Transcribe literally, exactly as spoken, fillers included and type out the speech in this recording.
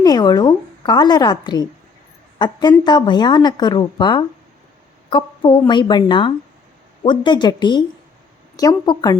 ಎರಡನೆಯವಳು ಕಾಲರಾತ್ರಿ. ಅತ್ಯಂತ ಭಯಾನಕ ರೂಪ, ಕಪ್ಪು ಮೈಬಣ್ಣ, ಉದ್ದ ಜಟಿ, ಕೆಂಪು ಕಣ್ಣು.